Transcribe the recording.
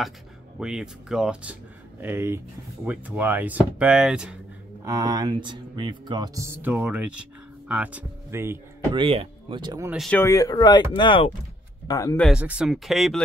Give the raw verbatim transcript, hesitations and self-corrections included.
We've got a widthwise bed and we've got storage at the rear, which I want to show you right now. And there's some cabling.